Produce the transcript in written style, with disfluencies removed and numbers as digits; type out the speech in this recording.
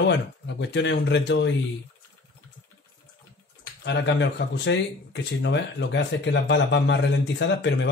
Bueno, la cuestión es un reto y... Ahora cambio al Hakusei, que si no ves, lo que hace es que las balas van más ralentizadas, pero me va